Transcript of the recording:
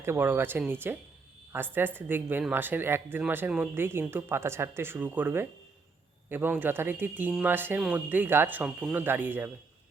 বড় গাছের নিচে। আস্তে আস্তে দেখবেন মাসের 1-1.5 মাসের মধ্যেই কিন্তু পাতা ছাড়তে শুরু করবে এবং যথারীতি 3 মাসের মধ্যেই গাছ সম্পূর্ণ দাঁড়িয়ে যাবে।